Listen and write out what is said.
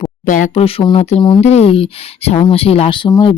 ব্যারাকপুরের সোমনাথের মন্দিরে এই শ্রাবণ মাসে এই লাস্ট সোমবারে।